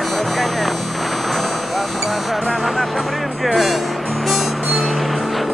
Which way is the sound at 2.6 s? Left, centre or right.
Centre.